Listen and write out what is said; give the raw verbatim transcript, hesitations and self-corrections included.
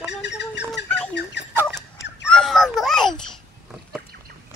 Come on, come on, come on. Oh, I'm a.